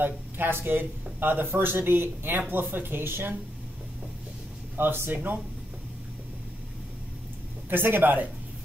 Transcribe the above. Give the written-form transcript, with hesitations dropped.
Cascade. The first would be amplification of signal. Because think about it.